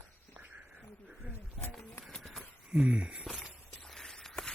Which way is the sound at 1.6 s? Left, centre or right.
Centre.